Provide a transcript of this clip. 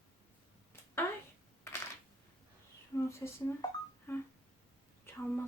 Ay. Şunun sesini. Heh. Çalmaz.